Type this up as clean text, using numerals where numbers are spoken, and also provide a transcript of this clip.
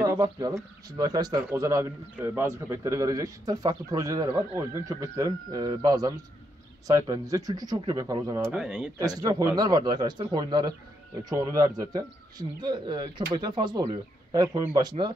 Abartmayalım. Şimdi arkadaşlar Ozan abinin bazı köpekleri verecek. Farklı projeleri var. O yüzden köpeklerin bazılarını sahiplendirecek. Çünkü çok köpek var Ozan abi. Aynen, 7 tane. Eskiden koyunlar vardı arkadaşlar. Koyunları çoğunu verdi zaten. Şimdi de köpekler fazla oluyor. Her koyun başına.